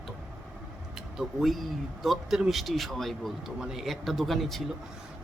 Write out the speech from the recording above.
তো ওই দত্তের মিষ্টি সবাই বলতো, মানে একটা দোকানই ছিল।